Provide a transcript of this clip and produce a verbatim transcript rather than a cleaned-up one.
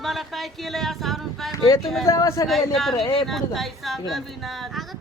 मला काय केलंय असं आणून काय ए, तुम्ही जावा सगळे लेकरं. ए, पुढे जा. काय सांगा बिना.